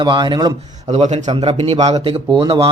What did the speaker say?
വാഹനങ്ങളും അതുപോലെ തന്നെ ചന്ദ്രപ്പിന്നി ഭാഗത്തേക്ക് പോകുന്ന